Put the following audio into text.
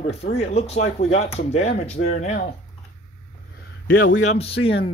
Number 3, it looks like we got some damage there now. Yeah, I'm seeing